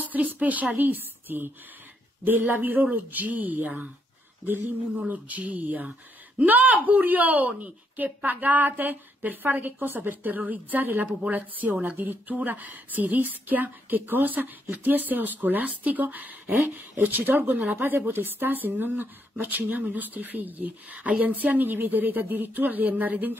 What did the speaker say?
Nostri specialisti della virologia, dell'immunologia. No, Burioni, che pagate per fare che cosa? Per terrorizzare la popolazione. Addirittura si rischia che cosa? Il TSO scolastico, e ci tolgono la patria potestà se non vacciniamo i nostri figli. Agli anziani gli vieterete addirittura di andare dentro.